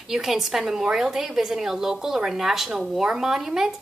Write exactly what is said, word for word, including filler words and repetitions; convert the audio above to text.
You can spend Memorial Day visiting a local or a national war monument.